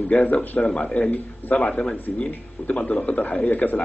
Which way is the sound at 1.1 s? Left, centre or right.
Left.